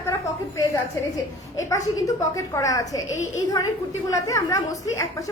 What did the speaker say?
আপনারা পকেট পেয়ে যাচ্ছেন। এই যে এই পাশে কিন্তু পকেট করা আছে। এই ধরনের কুর্তিগুলোতে আমরা মোস্টলি এক পাশে।